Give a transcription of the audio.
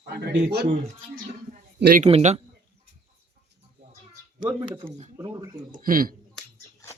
एक मिनिट हा. 2 मिनिटं तुम्ही पण. हम्म.